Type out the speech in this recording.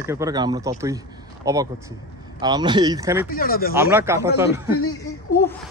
একের পর এক আমরা ততই অবাক হচ্ছি। আর আমরা এইখানে আমরা কাঁটাতার।